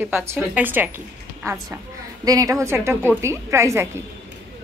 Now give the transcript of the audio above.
পাচ্ছেন, প্রাইসটা একই। আচ্ছা, দেন এটা হচ্ছে একটা কোটি, প্রাইস একই।